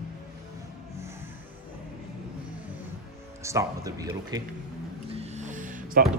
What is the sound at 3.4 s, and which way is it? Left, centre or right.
A man's voice, centre.